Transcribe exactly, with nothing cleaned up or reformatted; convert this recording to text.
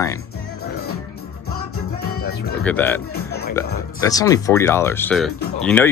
That's really Look at that. Oh my God. That's only forty dollars too. You know.